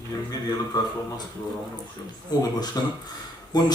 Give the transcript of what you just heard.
21 yılı performans programını okuyalım. Olur başkanım. Bunun